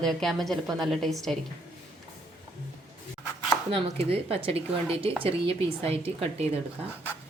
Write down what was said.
അതൊക്കെ ആകുമ്പോൾ ചിലപ്പോൾ നല്ല ടേസ്റ്റ് ആയിരിക്കും. അപ്പോൾ നമുക്കിത് പച്ചടിക്ക് വേണ്ടിയിട്ട് ചെറിയ പീസായിട്ട് കട്ട് ചെയ്തെടുക്കാം.